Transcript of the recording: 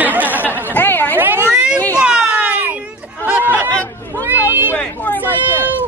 Hey, I rewind. 3, 2,